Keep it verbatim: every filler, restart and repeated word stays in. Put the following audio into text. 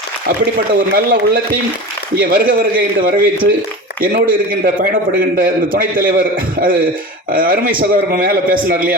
அப்படிப்பட்ட ஒரு நல்ல உள்ளத்தையும் இங்கே வருக வருக என்று வரவேற்று, என்னோடு இருக்கின்ற பயணப்படுகின்ற இந்த துணைத் தலைவர், அது அருமை சகோதரர் மேலே பேசினார் இல்லையா?